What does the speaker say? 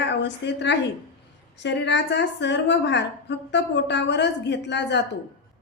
अवस्थेत राहील. शरीराचा सर्व भार फक्त पोटावरच घेतला जातो.